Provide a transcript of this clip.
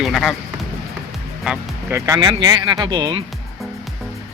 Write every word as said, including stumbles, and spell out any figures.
อยู่นะครับ ครับ เกิดการงัดแงะนะครับผม